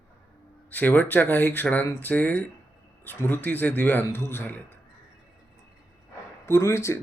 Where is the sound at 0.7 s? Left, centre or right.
Left.